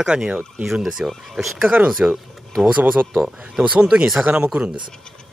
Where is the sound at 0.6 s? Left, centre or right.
Centre.